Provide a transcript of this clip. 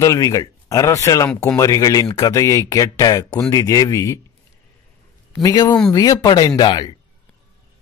புதல்விகள் அரசிளம் குமரிகளின் கதையை கேட்ட குந்தி தேவி மிகவும் வியப்படைந்தாள்.